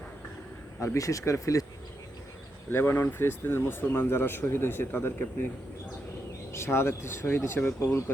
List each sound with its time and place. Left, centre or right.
0.9 s speech: left
2.6 s speech: left
6.5 s speech: left